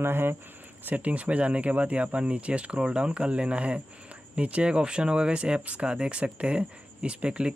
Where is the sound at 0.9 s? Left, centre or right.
Right.